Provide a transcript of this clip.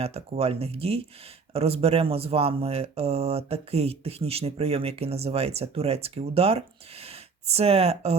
Атакувальних дій. Розберемо з вами такий технічний прийом, який називається турецький удар. Це